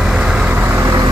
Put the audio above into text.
(no speech)